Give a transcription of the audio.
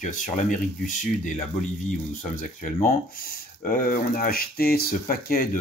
Sur l'Amérique du Sud et la Bolivie où nous sommes actuellement, on a acheté ce paquet de